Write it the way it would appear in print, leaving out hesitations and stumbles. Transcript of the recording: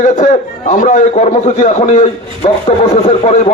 গেছে। আমরা এই কর্মসূচি এখনই এই বক্তব্য শেষের পরেই।